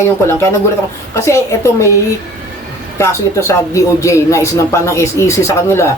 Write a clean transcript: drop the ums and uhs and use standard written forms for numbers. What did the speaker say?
Ngayon ko lang, kaya nagulat ako. Kasi ito may kaso ito sa DOJ na isinampa ng SEC sa kanila.